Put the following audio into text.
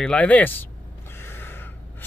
Like this.